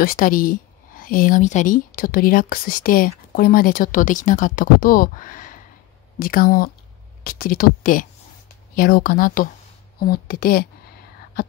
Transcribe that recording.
したり、映画見たり、ちょっとリラックスして、これまでちょっとできなかったことを、時間をきっちりとってやろうかなと思ってて、あ